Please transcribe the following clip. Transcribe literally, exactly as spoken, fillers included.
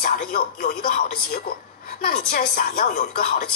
想着有有一个好的结果。那你既然想要有一个好的。